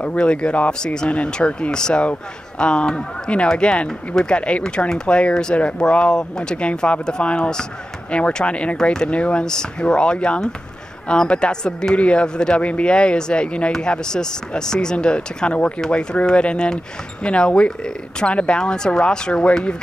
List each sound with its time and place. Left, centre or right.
0.0 s speech: left